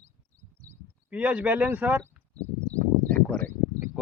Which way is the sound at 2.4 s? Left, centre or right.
Centre.